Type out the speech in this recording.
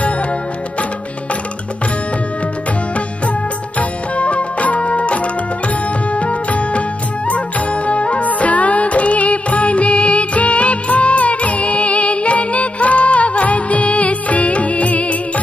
सबे फल जे फरेलन घवद से।